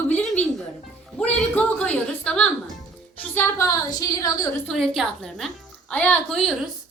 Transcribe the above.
Yapabilirim bilmiyorum. Buraya bir kova koyuyoruz, tamam mı? Şu serpa şeyleri alıyoruz, tuvalet kağıtlarını. Ayağa koyuyoruz.